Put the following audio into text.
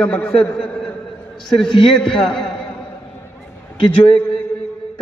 मकसद सिर्फ ये था कि जो एक।